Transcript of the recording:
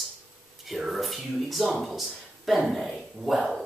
Here are a few examples. Bene, well.